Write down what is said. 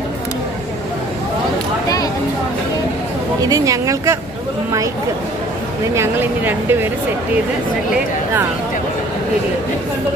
ഇത് ഞങ്ങൾക്ക് മൈക്ക്. ഇത് ഞങ്ങൾ ഇനി രണ്ടുപേരും സെറ്റ് ചെയ്ത് എന്നിട്ട് വീഡിയോ.